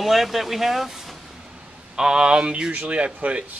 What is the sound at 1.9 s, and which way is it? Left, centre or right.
Speech, centre.